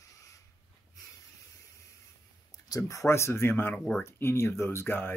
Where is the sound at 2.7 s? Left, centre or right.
Left.